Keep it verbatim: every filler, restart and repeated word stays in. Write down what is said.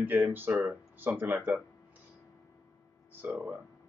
Games or something like that. So. Uh,